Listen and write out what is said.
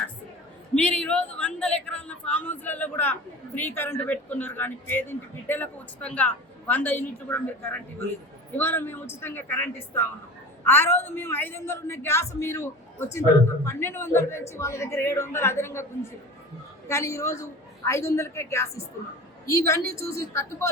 మీరు ఈ రోజు వందల ఎకరాల ఫామ్ హౌస్లలో కూడా ఫ్రీ కరెంటు పెట్టుకున్నారు, కానీ పేదింటి బిడ్డలకు ఉచితంగా 100 యూనిట్లు కూడా మీరు కరెంట్ ఇవ్వలేదు. ఇవాళ మేము ఉచితంగా కరెంట్ ఇస్తా ఉన్నాం. ఆ రోజు మేము 500 ఉన్న గ్యాస్ మీరు వచ్చిన తర్వాత 1200 పెంచి వాళ్ళ దగ్గర 700 అదనంగా గుంజిరు. కానీ ఈరోజు 500కే గ్యాస్ ఇస్తున్నాం. ఇవన్నీ చూసి తట్టుకో.